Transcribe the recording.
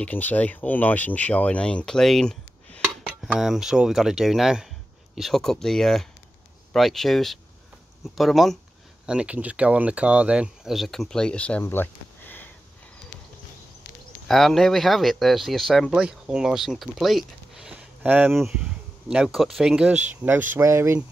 You can see, all nice and shiny and clean. So all we've got to do now is hook up the brake shoes and put them on, and it can just go on the car then as a complete assembly. And there we have it, there's the assembly, all nice and complete. No cut fingers, no swearing,